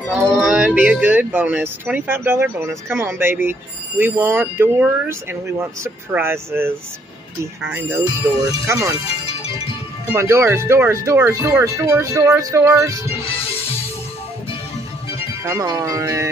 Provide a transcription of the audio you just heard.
Come on, be a good bonus. $25 bonus. Come on, baby. We want doors and we want surprises behind those doors. Come on. Come on, doors, doors, doors, doors, doors, doors, doors. Come on.